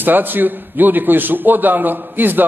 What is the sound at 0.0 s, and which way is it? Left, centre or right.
A man's voice, right.